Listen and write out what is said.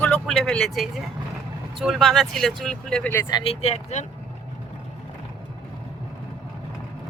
গুলো খুলে ফেলেছে, এই যে চুল বাঁধা ছিল, চুল খুলে ফেলেছে। আর এই যে একজন।